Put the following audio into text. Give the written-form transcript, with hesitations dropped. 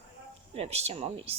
Żebyście mogli.